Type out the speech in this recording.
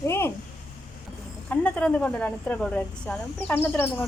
ஏன் கண்ணை திறந்து கொண்டு நான் நித்திர கொள்கிறேன் திஷான்? எப்படி கண்ணை திறந்து கொண்டு?